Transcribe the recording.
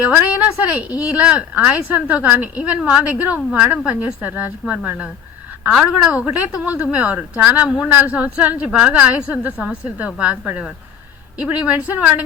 ఎవరైనా సరే ఇలా ఆయాసంతో కానీ, ఈవెన్ మా దగ్గర మేడం పనిచేస్తారు, రాజ్కుమార్ మేడం, ఆవిడ కూడా ఒకటే తుమ్ములు తుమ్మేవారు. చాలా 3-4 సంవత్సరాల నుంచి బాగా ఆయాసంతో సమస్యలతో బాధపడేవారు. ఇప్పుడు ఈ మెడిసిన్ వాడిన